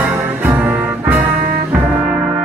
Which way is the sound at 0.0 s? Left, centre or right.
Right.